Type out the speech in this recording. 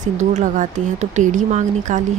सिंदूर लगाती हैं तो टेढ़ी मांग निकाली।